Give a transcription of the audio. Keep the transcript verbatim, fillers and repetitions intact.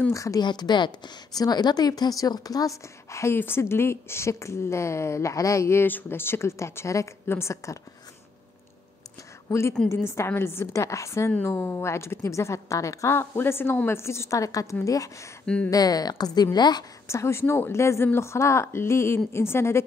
نخليها تبات، sinon الا طيبتها sur place حيفسد لي شكل العرايش ولا الشكل تاع تشارك المسكر. وليت ندي نستعمل الزبدة أحسن وعجبتني بزاف هاد الطريقة. ولا sinon هما في زوج طريقات مليح، قصدي ملاح، بصح وشنو لازم الأخرى اللي الإنسان هذاك.